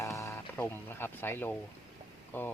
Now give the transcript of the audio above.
พรมนะครับไซส์โล ก็